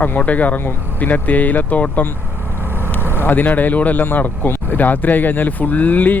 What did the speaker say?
അങ്ങോട്ടേക്ക് ഇറങ്ങും. പിന്നെ തേയിലത്തോട്ടം അതിനിടയിലൂടെ എല്ലാം നടക്കും. രാത്രിയായി കഴിഞ്ഞാൽ ഫുള്ളി